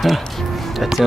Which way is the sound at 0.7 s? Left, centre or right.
Centre.